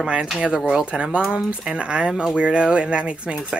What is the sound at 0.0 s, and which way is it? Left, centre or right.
Speech, centre.